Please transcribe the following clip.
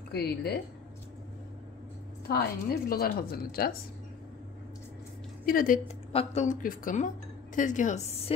Ile tahinli rulolar hazırlayacağız. Bir adet baklavalık yufkamı tezgaha.